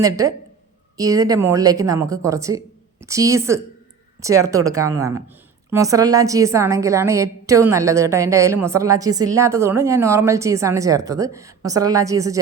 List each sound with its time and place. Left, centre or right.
0.0 s a woman's voice: centre